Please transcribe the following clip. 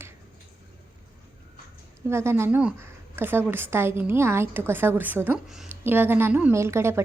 ಇವಾಗ ನಾನು ಕಸ ಗುಡಿಸ್ತಾ ಇದ್ದೀನಿ. ಆಯಿತು ಕಸ ಗುಡಿಸೋದು. ಇವಾಗ ನಾನು ಮೇಲ್ಗಡೆ.